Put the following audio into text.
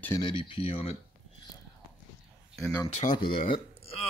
1080p on it. And on top of that,